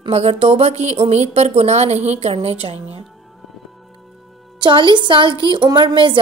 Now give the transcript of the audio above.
मगर तौबा की उम्मीद पर गुनाह नहीं करने चाहिए। 40 साल की उम्र में।